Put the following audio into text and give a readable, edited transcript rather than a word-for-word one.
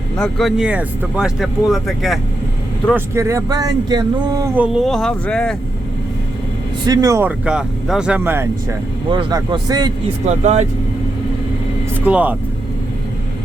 Наконець-то, бачите, поле таке трошки рябеньке, ну волога вже сімерка, навіть менше. Можна косити і складати в склад.